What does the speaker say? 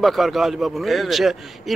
Bakar galiba bunu. Evet. İlçe, il.